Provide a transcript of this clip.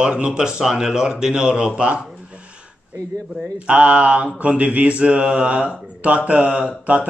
Nu persoanelor din Europa, a condivis toată.